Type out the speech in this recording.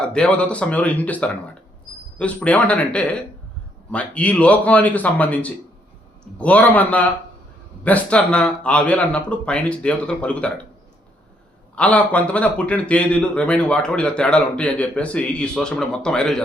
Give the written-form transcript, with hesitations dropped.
దేవదూత సమయంలో హింటిస్తారనమాట. ఇప్పుడు ఏమంటానంటే ఈ లోకానికి సంబంధించి ఘోరమన్నా బెస్ట్ అన్నా ఆ వేలు అన్నప్పుడు పైనుంచి దేవదూతలు పలుకుతారట. అలా కొంతమంది ఆ పుట్టిన తేదీలు రిమైనింగ్ వాటిలో కూడా ఇలా తేడాలు ఉంటాయి అని చెప్పేసి ఈ సోషల్ మీడియా మొత్తం వైరల్.